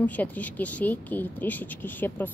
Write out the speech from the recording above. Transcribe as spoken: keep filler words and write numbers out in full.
Ще трішки шийки і трішечки ще.